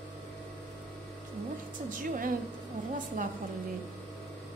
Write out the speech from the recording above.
حتى تجيو عند الراس الآخر اللي.